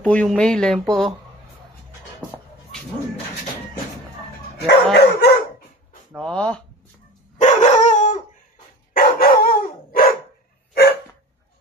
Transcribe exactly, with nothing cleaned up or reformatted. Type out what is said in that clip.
Po yung male, ayan po. Oh. Yan. No.